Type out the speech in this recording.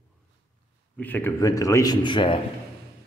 Looks like a ventilation shaft.